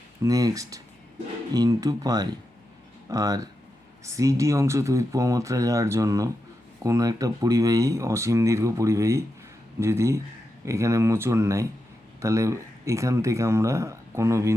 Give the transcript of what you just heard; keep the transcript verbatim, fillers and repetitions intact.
Next into pi. আর CD অংশ তড়িৎ প্রবাহ মাত্রা যাওয়ার জন্য কোনো একটা পরিবাহী, অসীম দীর্ঘ পরিবাহী যদি এখানে মোচড় নেয়, তাহলে এখান থেকে আমরা কোনো বিন্দু।